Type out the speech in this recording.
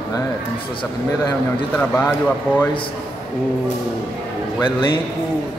Né? Como se fosse a primeira reunião de trabalho após o elenco.